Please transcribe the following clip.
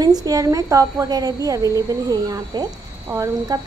Men's wear में top वगैरह भी अवेलेबल है यहाँ पे और उनका।